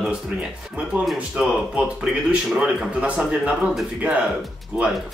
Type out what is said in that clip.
Одной струне. Мы помним, что под предыдущим роликом ты на самом деле набрал дофига лайков.